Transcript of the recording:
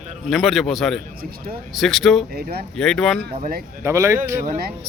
Number చెప్పు ఒకసారి. 62 62 81 81 88 88 79.